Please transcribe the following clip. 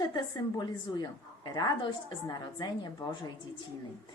Te symbolizują radość z Narodzenia Bożej Dzieciny.